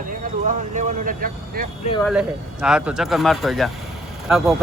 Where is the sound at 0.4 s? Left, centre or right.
Right.